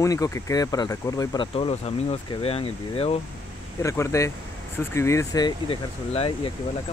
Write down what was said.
Único que quede para el recuerdo y para todos los amigos que vean el video. Y recuerde suscribirse y dejar su like y activar la campanita.